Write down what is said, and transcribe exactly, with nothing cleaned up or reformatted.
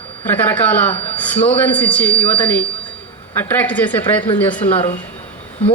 రకరకాల స్లోగన్స్ ఇచ్చి యువతని అట్రాక్ట్ చేసే ప్రయత్నం చేస్తున్నారు.